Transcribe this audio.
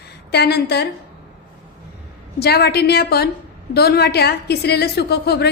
त्यानंतर ज्या वाटीने आपण 2 वाट्या किसलेलं सुकं खोबरं.